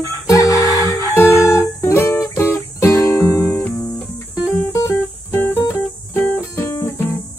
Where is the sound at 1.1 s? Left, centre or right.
Left.